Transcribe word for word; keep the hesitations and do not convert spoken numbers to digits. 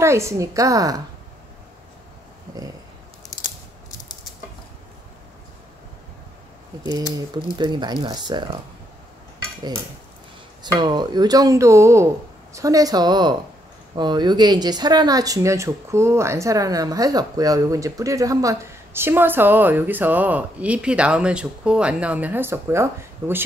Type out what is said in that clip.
있으니까 네. 이게 무름병이 많이 왔어요. 네. 그래서 요 정도 선에서 어, 요게 이제 살아나 주면 좋고 안 살아나면 할 수 없고요. 요거 이제 뿌리를 한번 심어서 여기서 잎이 나오면 좋고 안 나오면 할 수 없고요. 요거.